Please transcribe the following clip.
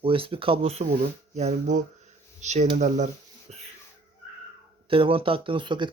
USB kablosu bulun. Yani bu şey ne derler? Telefona taktığınız soket.